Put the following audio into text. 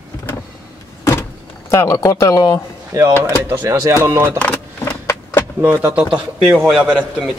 Täällä on koteloa. Joo, eli tosiaan siellä on noita piuhoja vedetty, mitä